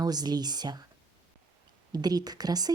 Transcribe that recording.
Узліссях. Дріт краси.